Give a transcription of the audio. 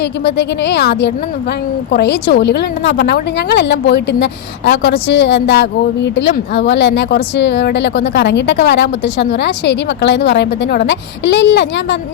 ചോദിക്കുമ്പോഴത്തേക്കിനും ആദ്യമായിട്ട് കുറേ ജോലികളുണ്ടെന്നാണ് പറഞ്ഞത്. അതുകൊണ്ട് ഞങ്ങളെല്ലാം പോയിട്ട് ഇന്ന് കുറച്ച് എന്താ വീട്ടിലും അതുപോലെ തന്നെ കുറച്ച് എവിടെയൊക്കെ ഒന്ന് കറങ്ങിയിട്ടൊക്കെ വരാൻ മുത്തശ്ശ എന്ന് പറഞ്ഞാൽ ശരി മക്കളെ എന്ന് പറയുമ്പോഴത്തേനും ഉടനെ ഇല്ല ഇല്ല ഞാൻ